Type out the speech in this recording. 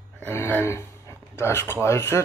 And then just close it.